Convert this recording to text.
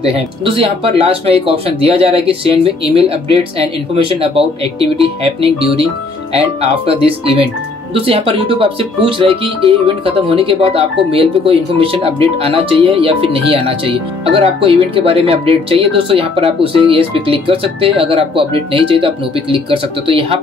हैं। दोस्तों यहाँ पर लास्ट में एक ऑप्शन दिया जा रहा है कि send me email updates and information about activity happening during and after this event. दोस्तों यहाँ पर YouTube आपसे पूछ रहा है कि ये इवेंट खत्म होने के बाद आपको मेल पे कोई इन्फॉर्मेशन अपडेट आना चाहिए या फिर नहीं आना चाहिए। अगर आपको इवेंट के बारे में अपडेट चाहिए दोस्तों यहाँ पर आप उसे येस पे क्लिक कर सकते हैं। अगर आपको अपडेट नहीं चाहिए तो आप नो पे क्लिक कर सकते हो। तो यहाँ